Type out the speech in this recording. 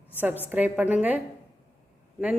Subscribe பண்ணுங்கள். நன்றி.